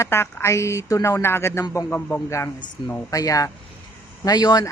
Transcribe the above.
Ay tunaw na agad ng bonggang-bongga ang snow. Kaya ngayon.